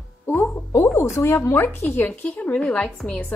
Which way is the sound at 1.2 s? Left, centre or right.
Left.